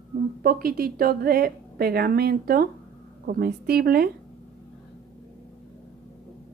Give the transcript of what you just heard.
Un poquitito de pegamento comestible.